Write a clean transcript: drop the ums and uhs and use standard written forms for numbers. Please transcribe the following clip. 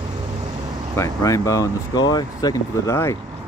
Faint rainbow in the sky, second for the day.